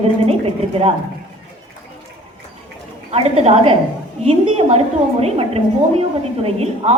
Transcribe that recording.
விருதினை பெற்றிருக்கிறார். அடுத்ததாக இந்திய மருத்துவ முறை மற்றும் ஹோமியோபதி துறையில்.